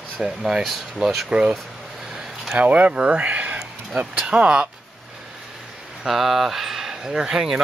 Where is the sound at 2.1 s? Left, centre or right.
Centre.